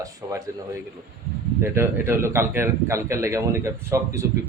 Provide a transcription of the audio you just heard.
সবার জন্য হয়ে গেল। এটা এটা হলো কালকের লেগে মনিকা সব কিছু।